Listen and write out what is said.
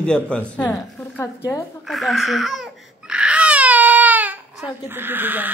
Deyapman sizga. Ha, Furqatga faqat shu Shavkat aka degan.